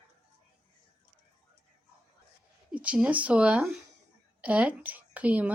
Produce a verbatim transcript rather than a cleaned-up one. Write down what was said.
İçine soğan, et, kıyma.